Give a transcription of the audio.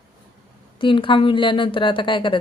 3 खांब विणल्यानंतर आता काय करायचं?